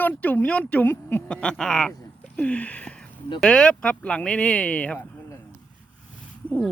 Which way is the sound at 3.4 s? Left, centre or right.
Centre.